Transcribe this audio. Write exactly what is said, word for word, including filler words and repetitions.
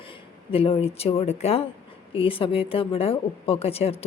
ഇതിലൊഴിച്ച് കൊടുക്കുക. ഈ സമയത്ത് നമ്മുടെ ഉപ്പൊക്കെ ചേർത്ത്.